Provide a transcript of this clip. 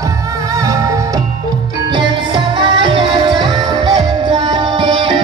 Yang salahnya.